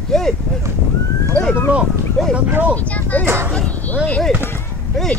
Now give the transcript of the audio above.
えい。